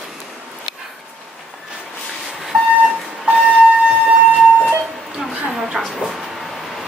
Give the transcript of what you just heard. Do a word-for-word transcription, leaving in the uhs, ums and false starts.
让我看一下长不。